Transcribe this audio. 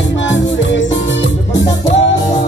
Madurez, me falta poco.